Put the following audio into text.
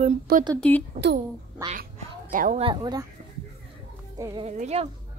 Un patatito. Va, te ahora. Video.